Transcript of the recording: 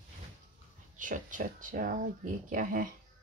अच्छा, ये क्या है?